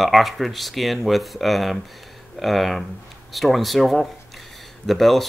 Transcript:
Ostrich skin with sterling silver. The bell is